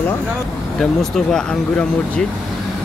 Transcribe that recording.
এটা মোস্তফা আঙ্গুরা মসজিদ।